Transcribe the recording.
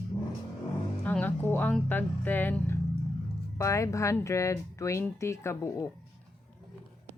Ang akoang tag 10, 520 ka buok.